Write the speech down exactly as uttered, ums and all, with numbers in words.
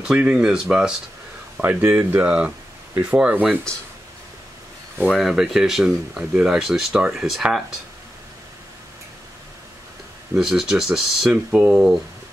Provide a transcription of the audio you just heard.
Completing this bust, I did, uh, before I went away on vacation, I did actually start his hat. This is just a simple